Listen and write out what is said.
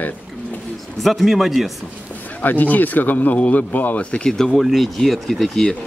Затмим Одессу. А детей сколько много улыбалось, такие довольные детки такие.